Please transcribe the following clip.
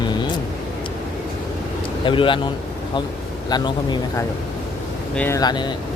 แต่ไปดูร้านนู้นเขาร้านนู้นเขามีไหมคะอยู่ นี่ร้านนี้